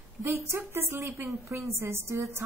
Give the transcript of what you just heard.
They took the sleeping princess to the